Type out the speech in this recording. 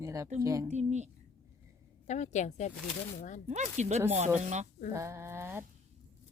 นี่แหละ ตึม แกง ติมิ แต่ว่าแจงแซ่บดีเด้อเมื่อวาน มันกินเบิดหม้อหนึงเนาะ ปาด